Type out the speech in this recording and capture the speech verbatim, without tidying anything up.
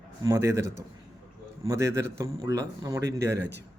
മതേതരത്വം മതേതരത്വം ഉള്ള നമ്മുടെ ഇന്ത്യ രാജ്യം.